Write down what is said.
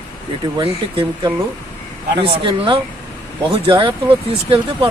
ఎటువంటి కెమికల్ తీసుకెళ్ళినా బహు జాగ్రత్తలో తీసుకెళ్తే.